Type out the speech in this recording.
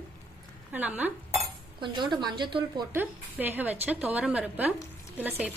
நம்ம கொஞ்சோண்டு மஞ்சத்தூள் போட்டு வேக வச்ச துவரம் பருப்பை இதில் சேர்த்து.